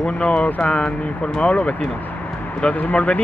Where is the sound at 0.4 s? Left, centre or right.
Left.